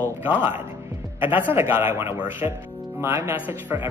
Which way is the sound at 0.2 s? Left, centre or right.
Right.